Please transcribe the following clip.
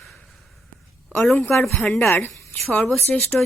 অলঙ্কার ভাণ্ডার সর্বশ্রেষ্ঠ।